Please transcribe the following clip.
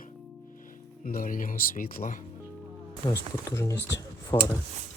Дальнього світла. Ось потужність фари.